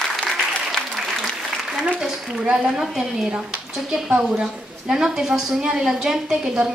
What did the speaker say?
La notte è scura, la notte è nera, c'è chi ha paura. La notte fa sognare la gente che dorme.